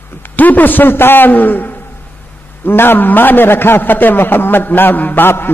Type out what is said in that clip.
टीपू सुल्तान नाम मां ने रखा, फतेह मोहम्मद नाम बाप।